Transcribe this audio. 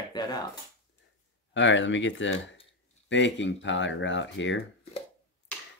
Check that out. All right, let me get the baking powder out here.